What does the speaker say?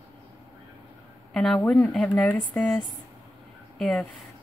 And I wouldn't have noticed this if